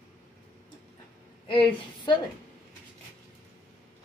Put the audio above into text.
Is filling.